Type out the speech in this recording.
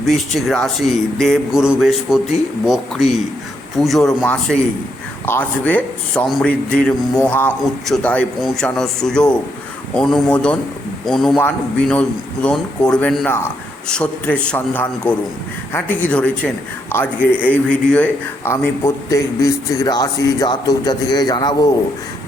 বৃশ্চিক রাশি, দেবগুরু বৃহস্পতি বক্রী, পুজোর মাসেই আসবে সমৃদ্ধির মহা উচ্চতায় পৌঁছানোর সুযোগ। অনুমান বিনোদন করবেন না, সত্যের সন্ধান করুন। হ্যাঁ, ঠিকই ধরেছেন। আজকের এই ভিডিওয়ে আমি প্রত্যেক বৃশ্চিক রাশির জাতক জাতিকাকে জানাবো।